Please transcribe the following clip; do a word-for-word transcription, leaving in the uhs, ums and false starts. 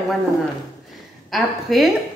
Wana nano. Après.